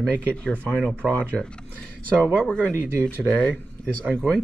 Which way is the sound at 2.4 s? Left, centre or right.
Left.